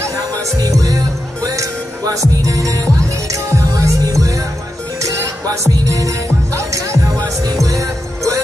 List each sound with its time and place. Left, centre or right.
0.6 s music: right